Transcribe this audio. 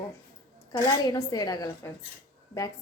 Colour ಏನೂ seed ಆಗಲ್ಲ friends. Back.